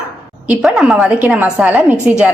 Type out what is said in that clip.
இப்போ நம்ம வதக்கின masala mixie jar.